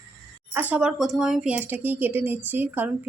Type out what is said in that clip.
আর সবার প্রথমে আমি পেঁয়াজটাকেই কেটে নিচ্ছি, কারণ।